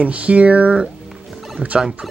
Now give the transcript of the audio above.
In here, which I'm